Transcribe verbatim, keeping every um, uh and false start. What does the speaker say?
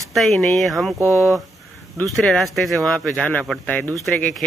रास्ता ही नहीं है, हमको दूसरे रास्ते से वहाँ पे जाना पड़ता है, दूसरे के खेत।